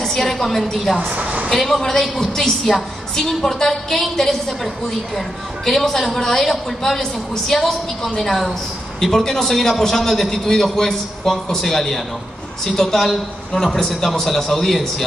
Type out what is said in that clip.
Se cierre con mentiras. Queremos verdad y justicia, sin importar qué intereses se perjudiquen. Queremos a los verdaderos culpables enjuiciados y condenados. ¿Y por qué no seguir apoyando al destituido juez Juan José Galeano? Si total no nos presentamos a las audiencias.